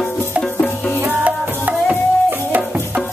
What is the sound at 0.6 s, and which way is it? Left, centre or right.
Music, left.